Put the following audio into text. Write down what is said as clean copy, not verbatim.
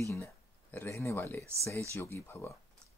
लीन रहने वाले सहज योगी भव।